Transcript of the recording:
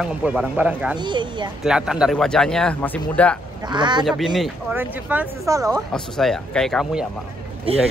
Ngumpul bareng-bareng kan? Iya. Kelihatan dari wajahnya masih muda, belum punya bini. Orang Jepang susah loh. Oh susah ya? Kayak kamu ya, Mak? Iya.